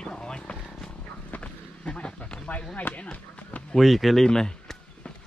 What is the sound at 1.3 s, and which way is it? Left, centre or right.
Vehicle, left.